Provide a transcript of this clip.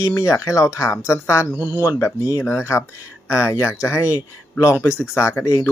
ไม่อยากให้เราถามสั้นๆห้วนๆแบบนี้นะครับ อยากจะให้ลองไปศึกษากันเองดู